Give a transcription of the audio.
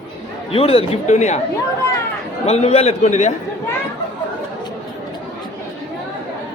ఎవరిది అది గిఫ్ట్? మళ్ళీ నువ్వే ఎత్తుకోండిదే.